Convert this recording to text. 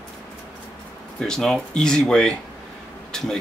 There's no easy way to make